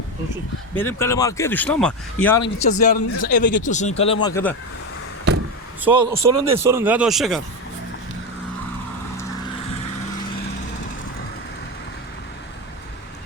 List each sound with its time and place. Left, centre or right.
0.8 s speech: centre
2.6 s speech: left
5.9 s speech: centre